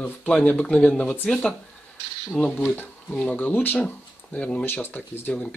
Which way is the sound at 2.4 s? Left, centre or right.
Left.